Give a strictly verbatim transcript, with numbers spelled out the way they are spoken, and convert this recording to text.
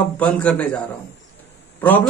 बंद करने जा रहा हूँ। प्रॉब्लम।